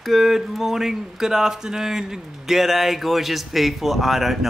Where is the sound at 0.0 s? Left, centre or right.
Centre.